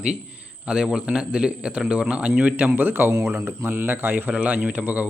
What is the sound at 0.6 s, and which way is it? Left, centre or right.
A man's voice, centre.